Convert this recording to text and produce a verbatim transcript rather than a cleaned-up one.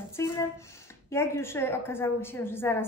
Jak już okazało się, że zaraz